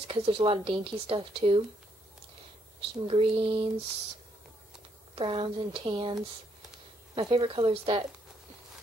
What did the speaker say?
Because there's a lot of dainty stuff too. Some greens, browns, and tans. My favorite color is that.